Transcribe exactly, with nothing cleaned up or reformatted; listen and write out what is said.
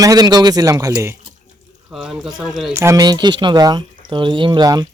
সেদিন কেউ গেছিলাম খালি আমি, কৃষ্ণদা, তোর ইমরান।